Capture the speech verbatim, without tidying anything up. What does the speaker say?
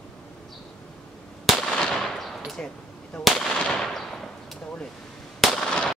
Reset. Bitaw. Bitaw ulit.